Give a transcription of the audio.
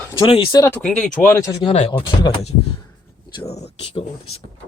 저는 이 세라토 굉장히 좋아하는 차 중에 하나예요. 키를 가져야지. 저 키가 어디 있어?